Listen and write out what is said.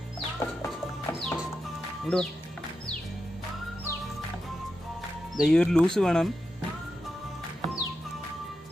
ഈ ഒരു ലൂസ് വേണം.